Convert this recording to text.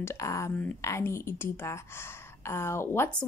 Annie Idiba. What's